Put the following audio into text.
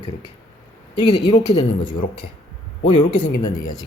이렇게. 이렇게 되는 거지, 이렇게. 원래 이렇게 생긴다는 얘기야, 지금.